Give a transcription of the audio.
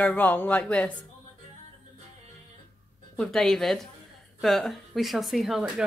Go wrong like this with David, but we shall see how that goes.